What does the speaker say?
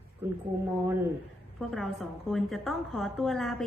คุณครูมน พวกเราสองคนจะต้องขอตัวลาไป